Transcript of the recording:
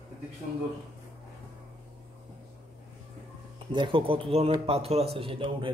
এদিক সুন্দর। দেখো কত ধরনের পাথর আছে, সেটা উঠে।